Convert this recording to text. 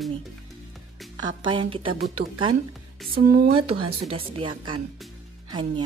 Apa yang kita butuhkan, semua Tuhan sudah sediakan. Hanya